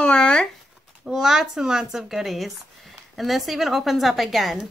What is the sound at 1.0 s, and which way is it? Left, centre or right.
Speech, centre.